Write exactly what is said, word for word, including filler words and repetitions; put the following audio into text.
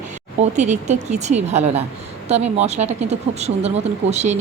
অতিরিক্ত কিছুই ভালো না। তো আমি মশলাটা কিন্তু খুব সুন্দর মতন কষিয়ে।